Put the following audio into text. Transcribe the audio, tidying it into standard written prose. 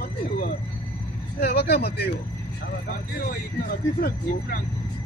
Mateo va. Bacán Mateo. Mateo y Mateo Franco. Y Franco.